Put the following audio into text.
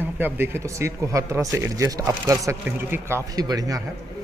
यहाँ पे आप देखें तो सीट को हर तरह से एडजस्ट आप कर सकते हैं, जो कि काफ़ी बढ़िया है।